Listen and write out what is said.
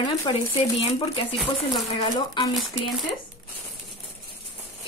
Me parece bien porque así pues se los regalo a mis clientes.